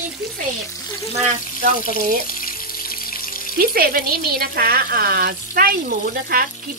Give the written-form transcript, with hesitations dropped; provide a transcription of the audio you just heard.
พิเศษมากล้องตรงนี้ พิเศษวันนี้มีนะคะไส้หมูนะคะ